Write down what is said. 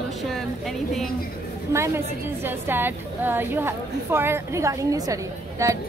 Anything? My message is just that you have for regarding the study that.